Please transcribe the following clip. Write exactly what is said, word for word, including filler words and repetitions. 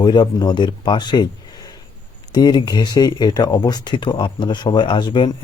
ভৈরব নদের পাশেই তীর ঘেঁষেই এটা অবস্থিত। আপনারা সবাই আসবেন।